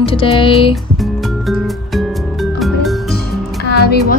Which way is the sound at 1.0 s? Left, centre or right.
Centre.